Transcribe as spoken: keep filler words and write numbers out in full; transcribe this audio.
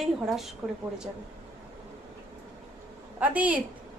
Harrah's করে পড়ে যাবে। আদিত।